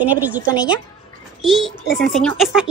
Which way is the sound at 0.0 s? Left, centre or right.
Centre.